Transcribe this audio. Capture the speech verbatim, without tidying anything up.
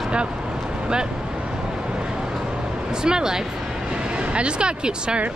Yep, but this is my life. I just got a cute shirt.